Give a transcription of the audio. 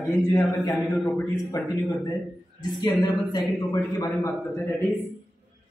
Again जो है अपन chemical properties को कंटिन्यू करते हैं, जिसके अंदर अपन सेकंड प्रॉपर्टी के बारे में बात करते हैं, that is.